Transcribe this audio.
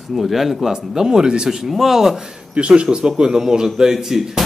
Ну, реально классно. До моря здесь очень мало, пешочком спокойно можно дойти.